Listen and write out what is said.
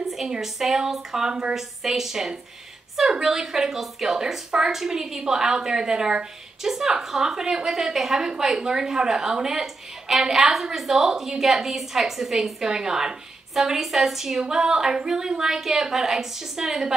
In your sales conversations. This is a really critical skill. There's far too many people out there that are just not confident with it. They haven't quite learned how to own it. And as a result, you get these types of things going on. Somebody says to you, well, I really like it, but it's just not in the